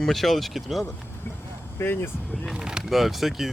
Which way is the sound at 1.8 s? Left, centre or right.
Left.